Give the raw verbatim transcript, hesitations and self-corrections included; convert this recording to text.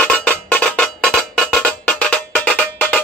(no speech)